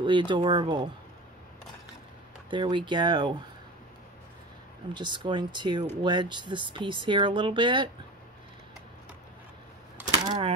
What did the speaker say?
Adorable. There we go. I'm just going to wedge this piece here a little bit. All